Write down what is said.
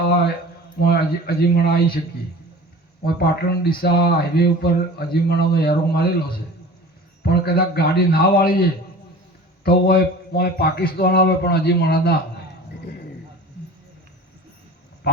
અજીમણા આવી શકીએ. પાટણ ડીસા હાઈવે ઉપર અજીમણાનો એરો મારેલો છે, પણ કદાચ ગાડી ના વાળીએ તો હોય પાકિસ્તાન આવે પણ અજીમણા ના આવે.